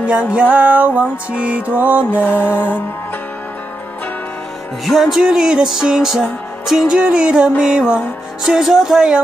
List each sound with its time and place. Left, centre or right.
0.0 s music: centre
2.2 s music: left
4.8 s music: centre